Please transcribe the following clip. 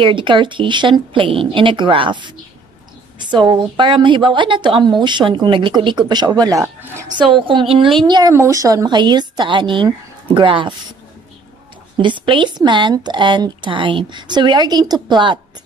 The Cartesian plane in a graph. So, para mahibaw-an nato ang motion kung nagliko-liko pa siya o wala. So, kung in linear motion, maka-use ta aning graph. Displacement and time. So, we are going to plot.